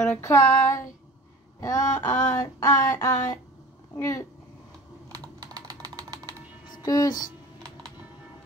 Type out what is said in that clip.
Gonna cry. I, Goose.